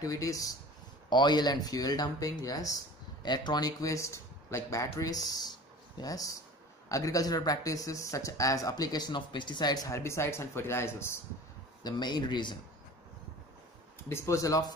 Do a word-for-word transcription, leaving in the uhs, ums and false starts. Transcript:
Activities, oil and fuel dumping, yes. Electronic waste like batteries, yes. Agricultural practices such as application of pesticides, herbicides and fertilizers, the main reason. Disposal of